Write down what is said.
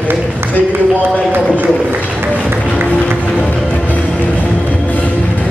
Sevgili Muammer Kapıcıoğlu.